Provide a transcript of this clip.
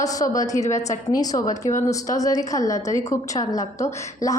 सोबत, हिरव्या चटणीसोबत किंवा नुसता जरी खाल्ला तरी खूप छान लागतो. लहान.